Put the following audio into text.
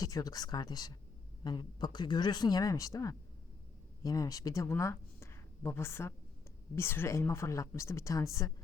Çekiyordu kız kardeşi. Yani bakıyor, görüyorsun, yememiş değil mi? Yememiş. Bir de buna babası bir sürü elma fırlatmıştı. Bir tanesi.